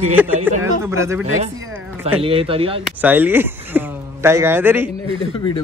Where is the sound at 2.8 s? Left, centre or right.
Centre.